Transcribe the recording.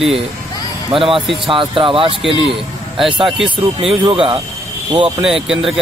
लिए, वनवासी छात्रावास के लिए ऐसा किस रूप में यूज होगा वो अपने केंद्र के।